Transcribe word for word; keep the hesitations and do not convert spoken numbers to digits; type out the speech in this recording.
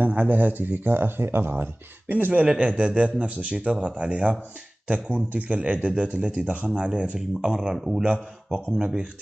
على هاتفك أخي الغالي. بالنسبة إلى الإعدادات نفس الشيء، تضغط عليها تكون تلك الإعدادات التي دخلنا عليها في المرة الأولى وقمنا.